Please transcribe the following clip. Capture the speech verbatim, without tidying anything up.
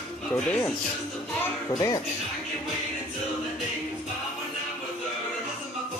Go dance. Go dance.